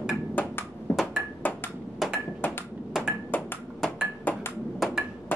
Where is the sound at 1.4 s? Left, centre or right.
Left.